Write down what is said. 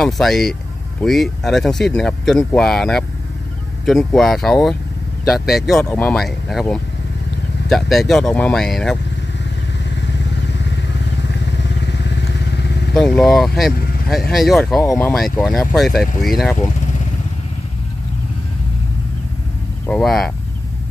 ใส่ปุ๋ยอะไรทั้งสิ้นนะครับ จนกว่านะครับ จนกว่าเขา จะแตกยอดออกมาใหม่นะครับผม จะแตกยอดออกมาใหม่นะครับ ต้องรอให้ยอดเขาออกมาใหม่ก่อนนะครับค่อยใส่ปุ๋ยนะครับผม เพราะว่า